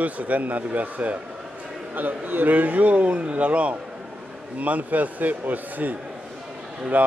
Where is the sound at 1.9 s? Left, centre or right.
Right.